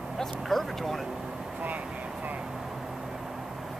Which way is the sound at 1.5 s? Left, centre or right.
Right.